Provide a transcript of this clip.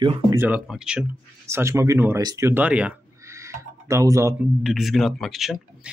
Güzel atmak için. Saçma bir numara istiyor. Dar ya. Daha uzağa düzgün atmak için.